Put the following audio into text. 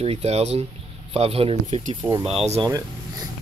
3,554 miles on it.